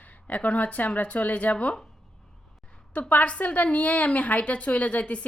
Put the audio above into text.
এখন হচ্ছে আমরা চলে যাব। তো পার্সেলটা নিয়েই আমি হাইটা চলে যাইতেছি।